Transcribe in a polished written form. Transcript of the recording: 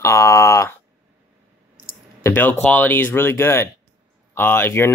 The build quality is really good. If you're